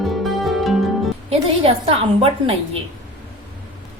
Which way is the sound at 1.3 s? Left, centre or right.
Right.